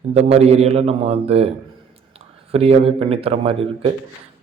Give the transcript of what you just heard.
இந்த மாதிரி ஏரியாவில் நம்ம வந்து ஃப்ரீயாகவே பண்ணித்தர மாதிரி இருக்குது.